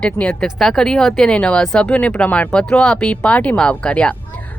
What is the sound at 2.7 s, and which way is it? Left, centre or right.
Speech, centre.